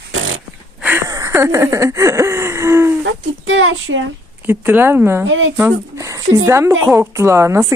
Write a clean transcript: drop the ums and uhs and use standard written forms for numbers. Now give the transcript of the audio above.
Bak gittiler şu an. Gittiler mi? Evet. Nasıl? Şu Bizden mi delikten- korktular? Nasıl?